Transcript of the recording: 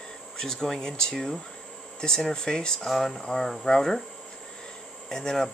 which is going into this interface on our router, and then a